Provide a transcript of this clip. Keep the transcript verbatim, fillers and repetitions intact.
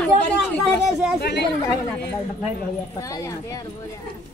पत्ता।